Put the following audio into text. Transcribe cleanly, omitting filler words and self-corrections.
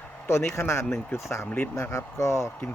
ตัวนี้ขนาด 1.3 ลิตรนะครับ ก็กิน